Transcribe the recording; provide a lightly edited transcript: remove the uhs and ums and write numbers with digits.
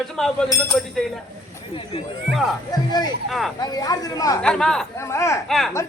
வருஷம் ஆக போகுது, இன்னும் தொட்டி செய்யல. சரி, சரி. ஆ. நாங்க யார் தெரியுமா? யாரும்மா? நாம ஆ.